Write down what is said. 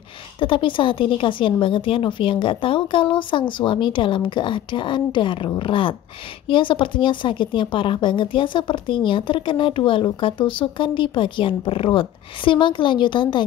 Tetapi saat ini kasihan banget ya, Novia nggak tahu kalau sang suami dalam keadaan darurat. Ya, sepertinya sakitnya parah banget ya, sepertinya terkena dua luka tusukan di bagian perut. Simak kelanjutan.